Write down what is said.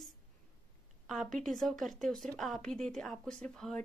आप भी डिजर्व करते हो, सिर्फ आप ही देते, आपको सिर्फ हर्ट।